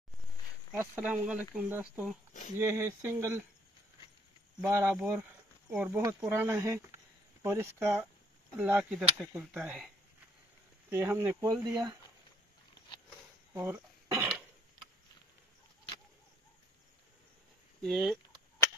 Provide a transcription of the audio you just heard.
अस्सलाम वालेकुम दोस्तों, ये है सिंगल 12 बोर और बहुत पुराना है और इसका लाक इधर से खुलता है। तो ये हमने खोल दिया और ये।